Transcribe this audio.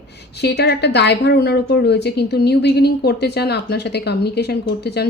সেটার একটা দায়ভার ওনার ওপর রয়েছে, কিন্তু নিউ বিগিনিং করতে চান, আপনার সাথে কমিউনিকেশন করতে চান।